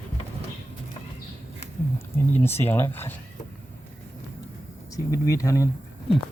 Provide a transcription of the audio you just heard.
ได้ยินเสียงแล้ว เสียงวิดๆแถวนี้นะ